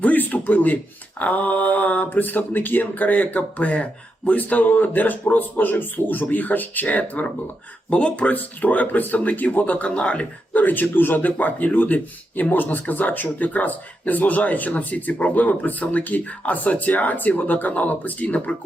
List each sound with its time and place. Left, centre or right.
0.0 s a sound: left
1.2 s speech: left
10.6 s speech: left